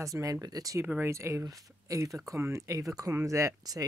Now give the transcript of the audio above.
Jasmine, but the tuberose overcomes it. So